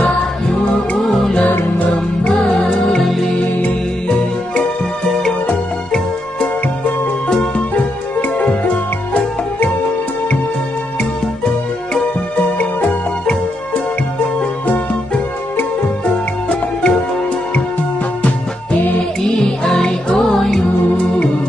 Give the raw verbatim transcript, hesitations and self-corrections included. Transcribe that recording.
U ular membelit. A E I O U.